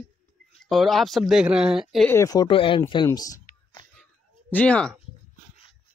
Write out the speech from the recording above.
और आप सब देख रहे हैं AA photo and films. जी हाँ।